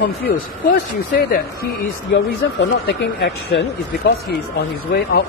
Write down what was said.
Confused. First, you say that he is your reason for not taking action is because he is on his way out.